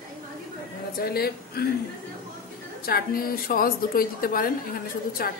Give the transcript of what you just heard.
আপনারা চাইলে চাটনি সস দুটোই দিতে পারেন, এখানে শুধু চাটনি।